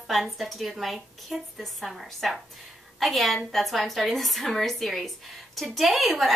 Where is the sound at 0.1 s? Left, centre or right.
Centre.